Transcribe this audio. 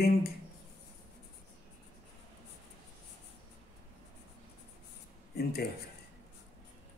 Interval.